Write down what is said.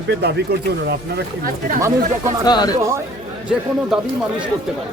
দাবি করছে ওনারা, আপনারা কি? মানুষ যখন আক্রান্ত হয়, যে কোনো দাবি মানুষ করতে পারে।